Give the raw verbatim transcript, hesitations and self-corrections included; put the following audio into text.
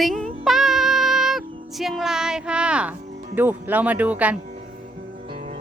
สิงห์ปาร์คเชียงรายค่ะ ดูเรามาดูกัน